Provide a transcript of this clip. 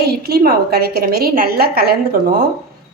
இட்லி மாவு கரைக்கிற மாரி நல்லா கலந்துக்கணும்.